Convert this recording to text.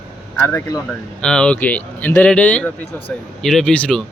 అర్ధ కిలో ఉంటుంది. ఓకే, ఎంత రేట్ ఇది? 20 పీసులు వస్తాయి. 20 పీసులు.